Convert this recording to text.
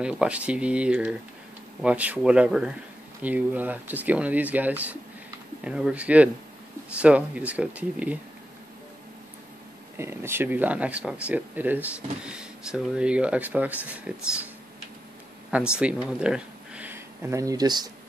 Watch TV or watch whatever. You just get one of these guys and it works good. So you just go to TV and it should be on Xbox. Yep, it is. So there you go, Xbox. It's on sleep mode there. And then you just